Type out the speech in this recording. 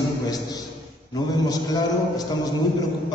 Impuestos. No vemos claro, estamos muy preocupados.